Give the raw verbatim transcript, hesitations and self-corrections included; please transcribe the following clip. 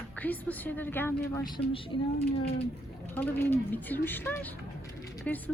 Christmas şeyleri gelmeye başlamış. İnanmıyorum. Halloween bitirmişler. Christmas.